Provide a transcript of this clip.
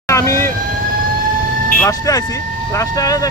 আমি লাস্টে আইছি, লাস্টে।